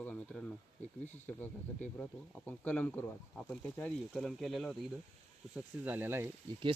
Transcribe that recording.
बघा मित्रांनो, एक विशिष्ट प्रकारचा टेप राहतो. आपण कलम करू आज. आपण त्याच्या आधी हे कलम केलेला होता इथं, तो सक्सेस झालेला आहे. हे केस.